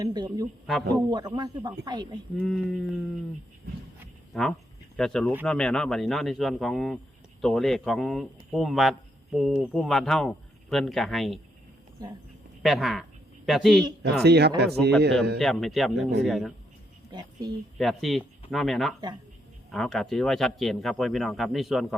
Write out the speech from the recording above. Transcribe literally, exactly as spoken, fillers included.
มือนเดิมอยู่ ครับผม จวดออกมาคือบังไฟเลย อืมเอาจะสรุปเนาะแม่เนาะบัดนี้เนาะในส่วนของตัวเลขของภูมิวัดปูภูมิวัดเฮาเพิ่นก็ให้ จ้ะ แปดห้าแปดสี่ แปดสี่ครับ โอ้ย แปดสี่ ผมก็เติมแต้มให้แต้มหนึงเรื่อยๆนะ แปดสี่ แปดสี่เนาะแม่เนาะ จ้ะ เอาก็ถือว่าชัดเจนครับพ่อพี่น้องครับในส่วนของ